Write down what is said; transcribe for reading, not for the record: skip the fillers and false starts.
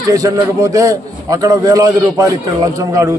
Station లేకపోతే అక్కడ వేలాది రూపాయలు ఇక్కడ లంచంగా అడుగుతున్నారు.